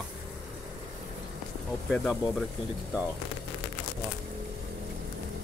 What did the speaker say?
Olha o pé da abóbora aqui onde que tá, ó. Ó.